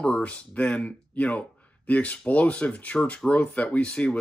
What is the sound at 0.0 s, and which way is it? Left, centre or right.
Speech, centre.